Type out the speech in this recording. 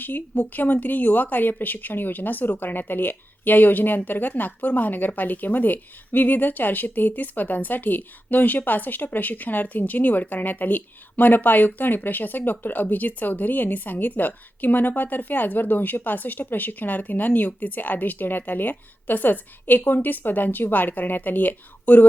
मुख्यमंत्री युवा कार्य प्रशिक्षण योजना सुरू करण्यात आली आहे. या योजनेअंतर्गत नागपूर महानगरपालिकेमध्ये विविध 433 पदांसाठी 265 प्रशिक्षणार्थींची निवड करण्यात आली. मनपा आयुक्त आणि प्रशासक डॉ. अभिजित चौधरी यांनी सांगितलं की मनपातर्फे आजवर 265 प्रशिक्षणार्थींना नियुक्तीचे आदेश देण्यात आले आहे. तसंच 29 पदांची वाढ करण्यात आली आहे. उर्वरित.